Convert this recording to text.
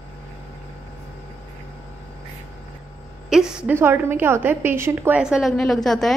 इस डिसऑर्डर में क्या होता है, पेशेंट को ऐसा लगने लग जाता है।